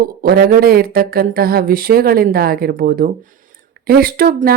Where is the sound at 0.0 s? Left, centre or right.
Right.